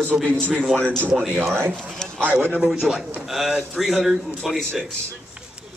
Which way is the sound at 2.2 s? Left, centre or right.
Right.